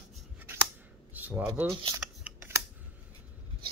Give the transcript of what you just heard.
Swablu.